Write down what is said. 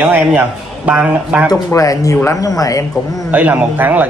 Em nhờ ba Chung là nhiều lắm nhưng mà em cũng ấy là một tháng là.